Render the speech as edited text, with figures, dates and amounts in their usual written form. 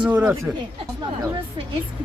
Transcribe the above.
Orası. Abla burası eski.